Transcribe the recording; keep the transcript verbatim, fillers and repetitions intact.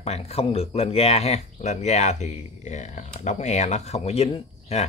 Bạn không được lên ga ha, lên ga thì đóng e nó không có dính ha.